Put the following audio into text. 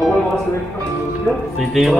أول مرة سويت. So ito yung